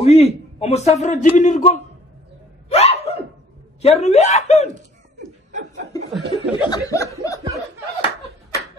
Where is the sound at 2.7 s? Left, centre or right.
Left.